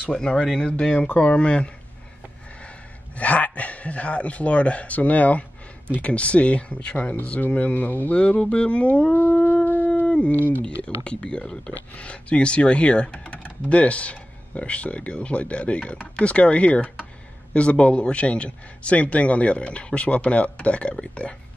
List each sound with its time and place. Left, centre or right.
0.0 s speech: centre
3.2 s speech: left
8.2 s speech: left
10.0 s a sound: centre
10.6 s speech: left